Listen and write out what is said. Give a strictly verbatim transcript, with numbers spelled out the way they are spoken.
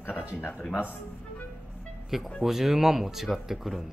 形になっております。結構ごじゅうまんも違ってくるん。